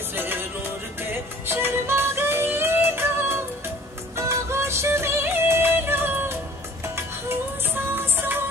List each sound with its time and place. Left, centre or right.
0.1 s music: right